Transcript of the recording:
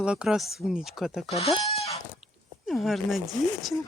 Красунечка така, да? Гарна дівчинка.